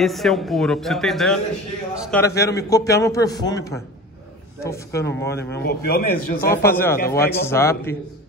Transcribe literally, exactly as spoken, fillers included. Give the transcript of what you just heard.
Esse é o puro. Pra você ter ideia, os caras vieram me copiar meu perfume, pai. Tô ficando mole mesmo. Copiou mesmo, José. Então, rapaziada, o WhatsApp.